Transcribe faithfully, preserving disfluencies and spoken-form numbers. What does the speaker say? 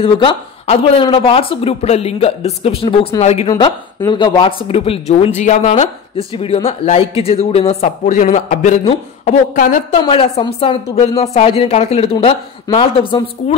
വെക്കുക. അതുപോലെ നമ്മുടെ വാട്സപ്പ് ഗ്രൂപ്പിന്റെ ലിങ്ക് ഡിസ്ക്രിപ്ഷൻ ബോക്സിൽ നൽകിയിട്ടുണ്ട്. നിങ്ങൾക്ക് വാട്സപ്പ് ഗ്രൂപ്പിൽ ജോയിൻ ചെയ്യാവുന്നതാണ്. ജസ്റ്റ് വീഡിയോ ഒന്ന് ലൈക്ക് ചെയ്ത് കൂടി ഒന്ന് സപ്പോർട്ട് ചെയ്യണമെന്ന് അഭ്യർത്ഥിക്കുന്നു. അപ്പോൾ കനത്ത മഴ സംസ്ഥാനത്ത് തുടരുന്ന സാഹചര്യം കണക്കിലെടുത്തുകൊണ്ട് നാളെ ദിവസം സ്കൂൾ